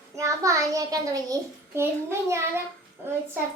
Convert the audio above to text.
ഞാൻ പാനിയാക്കാൻ തുടങ്ങി. എന്ന് ഞാൻ.